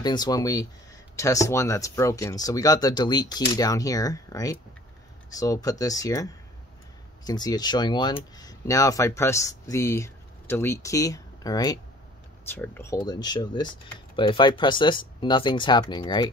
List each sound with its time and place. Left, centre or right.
0.0 s speech: centre